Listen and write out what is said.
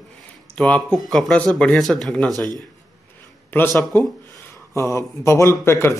तो आपको कपड़ा से बढ़िया से ढकना चाहिए, प्लस आपको बबल पैक कर।